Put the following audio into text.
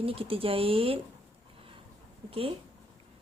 Ini kita jahit. Okey.